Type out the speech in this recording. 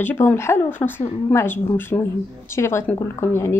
عجبهم الحال وفي نفس ما عجبهمش. المهم هادشي اللي بغيت نقول لكم يعني.